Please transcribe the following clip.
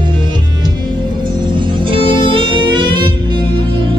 (no speech)